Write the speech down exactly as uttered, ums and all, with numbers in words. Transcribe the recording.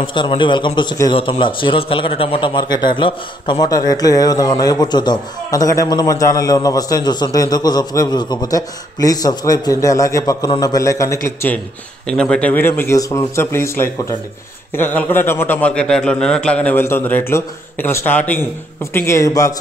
నమస్కారం అండి, welcome to Sikki Gowtham Vlogs. ఈరోజు కలకడ టమాటా మార్కెట్ యార్డ్లో టమాటా రేట్లు ఏ విధంగా ఉన్నాయో ఇప్పుడు చూద్దాం. అందుకంటే ముందు మన ఛానల్లో ఉన్న ఫస్ట్ టైం చూస్తుంటే ఇంతకు సబ్స్క్రైబ్ చేసుకోకపోతే ప్లీజ్ సబ్స్క్రైబ్ చేయండి. అలాగే పక్కన ఉన్న బెల్ ఐకాన్ని క్లిక్ చేయండి. ఇక నేను పెట్టే వీడియో మీకు యూస్ఫుల్ వస్తే ప్లీజ్ లైక్ కొట్టండి. ఇక కలకడ టమాటా మార్కెట్ యార్డ్లో నిన్నట్లాగానే వెళ్తుంది రేట్లు. ఇక్కడ starting fifteen KG box.